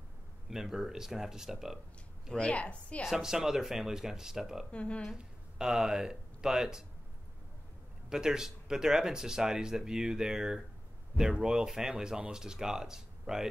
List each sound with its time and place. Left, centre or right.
0.5 s speech: centre
2.3 s a woman's voice: centre
3.1 s speech: centre
4.6 s a woman's voice: centre
5.1 s speech: centre
8.1 s speech: centre